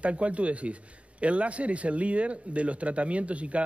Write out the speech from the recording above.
Tal cual tú decís. El láser es el líder de los tratamientos y cada